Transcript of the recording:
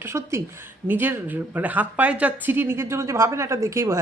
এটা সত্যি নিজের মানে হাত পায়ের যা ছিটি নিজের জন্য যে ভাবে না, এটা দেখেই বোঝা।